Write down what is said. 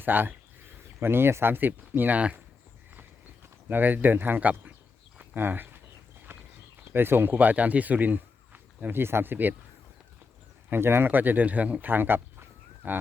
ษา วันนี้ 30 มีนา เราก็จะเดินทางกลับ ไปส่งครูบาอาจารย์ที่สุรินทร์ในวันที่ 31 หลังจากนั้นเราก็จะเดินทางกลับ